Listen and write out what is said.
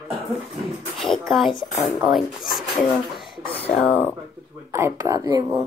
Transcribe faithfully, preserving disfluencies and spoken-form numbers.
Hey guys, I'm going to school, so I probably won't.